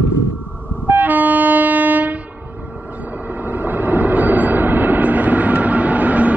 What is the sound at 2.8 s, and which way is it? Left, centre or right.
Vehicle, right.